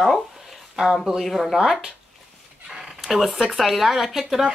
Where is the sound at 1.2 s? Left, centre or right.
Centre.